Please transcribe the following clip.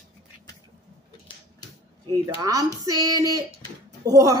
Either I'm saying it or